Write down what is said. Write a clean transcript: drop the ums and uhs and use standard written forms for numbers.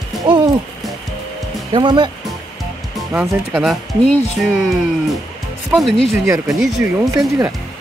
おお、ヤマメ。何センチかな、20、スパンで22あるか24センチぐらい。